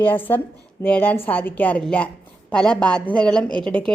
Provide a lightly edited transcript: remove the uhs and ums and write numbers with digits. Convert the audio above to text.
വിദ്യാഭ്യാസം നേടാൻ സാധിക്കാറില്ല. പല ബാധ്യതകളും ഏറ്റെടുക്കേണ്ടി.